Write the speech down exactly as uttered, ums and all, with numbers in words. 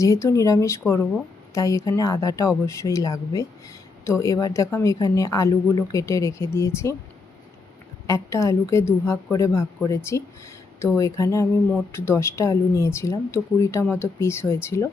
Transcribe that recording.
যেহেতু নিরামিষ করব, তাই এখানে আদাটা অবশ্যই লাগবে। তো এবার দেখো, আমি এখানে আলুগুলো কেটে রেখে দিয়েছি। একটা আলুকে দুভাগ করে ভাগ করেছি। তো এখানে আমি মোট দশটা আলু নিয়েছিলাম, তো কুড়িটা মতো পিস হয়েছিল।